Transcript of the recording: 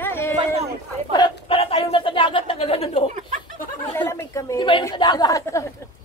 Para tayong nasa dagat na gano'n, no? Nilalamig kami. Di ba yung sa dagat?